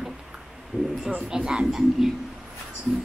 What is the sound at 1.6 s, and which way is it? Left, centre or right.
Speech, centre.